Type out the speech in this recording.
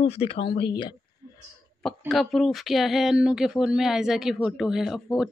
Proof दिखाऊं भैया, पक्का प्रूफ क्या है? अन्नू के फ़ोन में आयज़ा की फ़ोटो है और।